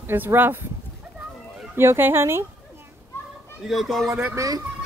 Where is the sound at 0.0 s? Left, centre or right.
Right.